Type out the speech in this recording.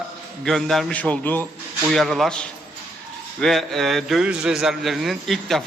Göndermiş olduğu uyarılar ve döviz rezervlerinin ilk defa.